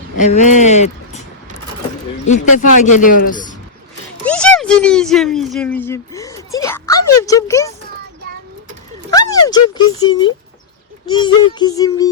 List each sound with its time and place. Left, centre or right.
0.2 s speech: left
2.2 s a man's voice: left
4.3 s speech: centre
9.0 s speech: centre
11.6 s music: centre